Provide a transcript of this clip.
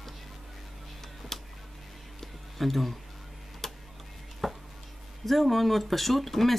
אדום. זהו, מאוד מאוד פשוט.